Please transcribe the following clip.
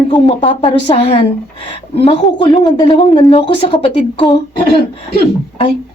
Kung mapaparusahan, makukulong ang dalawang nanloko sa kapatid ko. Ay,